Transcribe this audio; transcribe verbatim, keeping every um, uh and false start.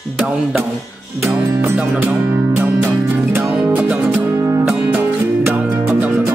Down down down up down down down down down up down down down down down up down.